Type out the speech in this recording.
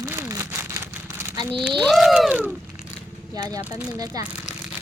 อันนี้ เดี๋ยวเดี๋ยวแป๊บนึงนะจ๊ะ